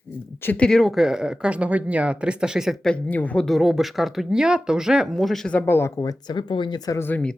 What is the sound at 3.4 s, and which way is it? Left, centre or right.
Speech, centre.